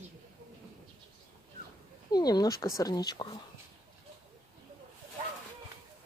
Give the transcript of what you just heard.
И немножко сорнячков.